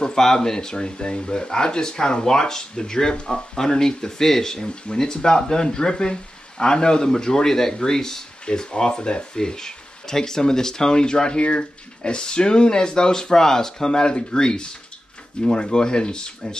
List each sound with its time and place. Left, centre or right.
0.0 s speech: centre